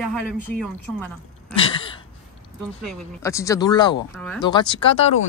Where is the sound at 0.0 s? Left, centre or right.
Centre.